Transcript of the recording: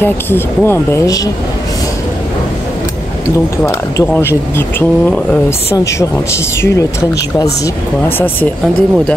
Kaki ou en beige. Donc voilà, deux rangées de boutons, ceinture en tissu, le trench basique, quoi. Ça c'est indémodable.